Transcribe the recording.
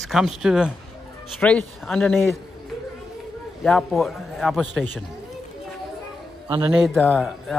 Comes to the straight underneath the airport station. Underneath the